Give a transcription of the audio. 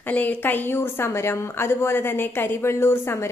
അല്ലെങ്കിൽ കയ്യൂർ സമരം, അതുപോലെ തന്നെ കരിവെള്ളൂർ സമരം.